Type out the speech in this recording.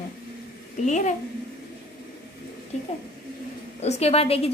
Clear है? ठीक है। उसके बाद देखिए।